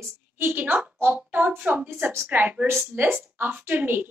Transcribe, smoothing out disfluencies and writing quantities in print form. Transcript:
He cannot opt out from the subscribers list after making.